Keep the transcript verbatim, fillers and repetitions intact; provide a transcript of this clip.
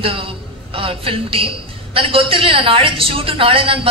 Film team. ನನಗೆ ಗೊತ್ತಿರ್ಲಿಲ್ಲ ನಾಳಿದ್ದು ಶೂಟು, ನಾಳೆ ನಾನು.